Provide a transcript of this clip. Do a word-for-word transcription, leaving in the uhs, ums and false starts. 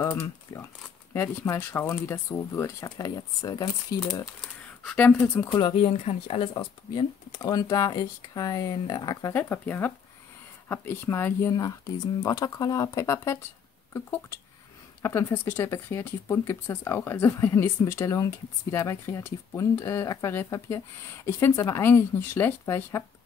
Ähm, ja, werde ich mal schauen, wie das so wird. Ich habe ja jetzt äh, ganz viele Stempel zum Kolorieren, kann ich alles ausprobieren. Und da ich kein äh, Aquarellpapier habe, habe ich mal hier nach diesem Watercolor Paper Pad geguckt. Habe dann festgestellt, bei Kreativ Bunt gibt's das auch. Also bei der nächsten Bestellung gibt's wieder bei Kreativ Bunt äh, Aquarellpapier. Ich find's aber eigentlich nicht schlecht, weil ich habe